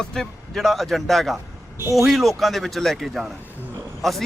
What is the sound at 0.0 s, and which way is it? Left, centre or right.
Speech, centre.